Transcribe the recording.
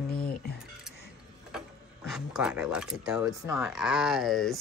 Neat. I'm glad I left it though. It's not as